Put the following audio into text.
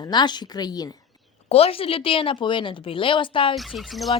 Нашої країни. Кожна людина повинна дбайливо ставитися і цінувати.